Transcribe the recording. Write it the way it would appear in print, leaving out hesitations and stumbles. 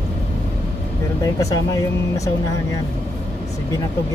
Meron tayong kasama yung nasa unahan yan. Si Binatog.